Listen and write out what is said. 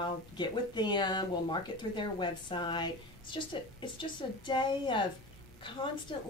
I'll get with them. We'll market through their website. It's just a day of constantly.